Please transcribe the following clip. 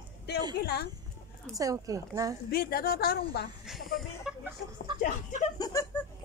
Te, okay lang. Say okay na. Bit, ano tarong ba?